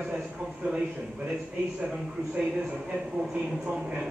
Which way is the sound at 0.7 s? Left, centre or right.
Right.